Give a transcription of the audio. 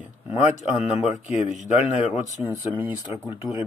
Мать Анна Маркевич, дальняя родственница министра культуры.